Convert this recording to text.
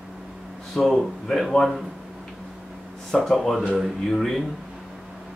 So that one suck up all the urine.